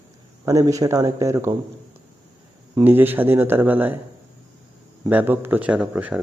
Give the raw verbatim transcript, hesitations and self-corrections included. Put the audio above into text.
মানে বিষয়টা অনেকটা এরকম, নিজের স্বাধীনতার বেলায় ব্যাপক প্রচার ও প্রসার।